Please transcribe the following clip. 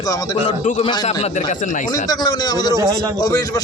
কোনো ডকুমেন্টস আপনাদের কাছে নাই স্যার। উনি থাকলে উনি আমাদের অফিস বা।